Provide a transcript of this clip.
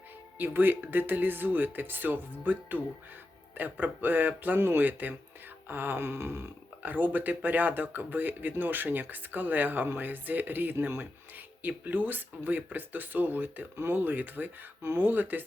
І ви деталізуєте все в быту, плануєте, робите порядок в відношеннях з колегами, з рідними. І плюс ви пристосовуєте молитви, молитесь.